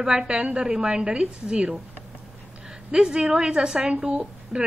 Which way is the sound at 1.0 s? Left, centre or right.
Right.